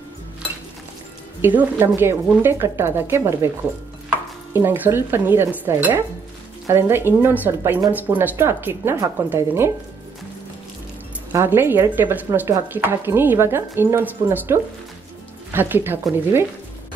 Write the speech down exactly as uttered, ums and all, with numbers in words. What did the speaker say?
ಇದು ನಮಗೆ ಉಂಡೆ ಕಟ್ಟಾದಕ್ಕೆ ಬರಬೇಕು. ನಂಗೆ ಸ್ವಲ್ಪ ನೀರು ಅನಿಸ್ತಾ ಇದೆ, ಅದರಿಂದ ಇನ್ನೊಂದು ಸ್ವಲ್ಪ ಇನ್ನೊಂದು ಸ್ಪೂನಷ್ಟು ಅಕ್ಕಿ ಹಿಟ್ಟನ್ನ ಹಾಕ್ಕೊತಾ ಇದ್ದೀನಿ. ಆಗಲೇ ಎರಡು ಟೇಬಲ್ ಸ್ಪೂನಷ್ಟು ಅಕ್ಕಿ ಹಿಟ್ಟು ಹಾಕಿನಿ, ಇವಾಗ ಇನ್ನೊಂದು ಸ್ಪೂನಷ್ಟು ಅಕ್ಕಿ ಹಿಟ್ಟು ಹಾಕ್ಕೊಂಡಿದ್ದೀವಿ.